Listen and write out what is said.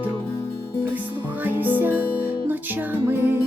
Прислухаюся ночами.